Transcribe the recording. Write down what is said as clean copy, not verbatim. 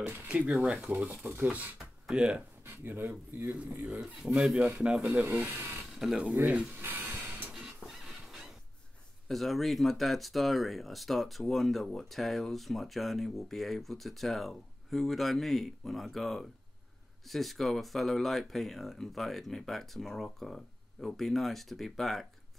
Keep your records because you know. Well, maybe I can have a little read. As I read my dad's diary, I start to wonder what tales my journey will be able to tell. Who would I meet when I go? Cisco, a fellow light painter, invited me back to Morocco. It'll be nice to be back.